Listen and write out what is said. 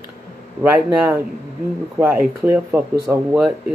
Right now, you require a clear focus on what